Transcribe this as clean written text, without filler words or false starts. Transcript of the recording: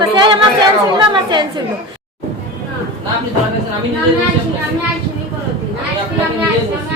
এই আমার চেন ছিল, আমার চেন ছিল। না, আপনি ধরা খাইছেন, আমি নিজে ধরছি আপনাকে। আমি আসিনি কোনোদিন। আমি আপনাকে নিজে ধরছি।